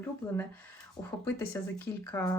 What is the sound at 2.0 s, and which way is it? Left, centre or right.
Speech, centre.